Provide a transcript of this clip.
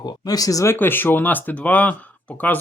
Ми всі звикли, що у нас Т2 показує.